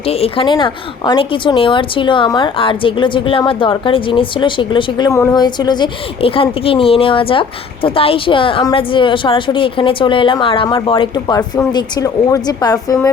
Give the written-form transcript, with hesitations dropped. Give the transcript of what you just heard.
এখানে না অনেক কিছু নেওয়ার ছিল আমার, আর যেগুলো যেগুলো আমার দরকারি জিনিস ছিল সেগুলো সেগুলো মনে হয়েছিল যে এখান থেকেই নিয়ে নেওয়া যাক। তো তাই আমরা যে সরাসরি এখানে চলে এলাম। আর আমার বর একটু পারফিউম দেখছিল, ওর যে পারফিউমের।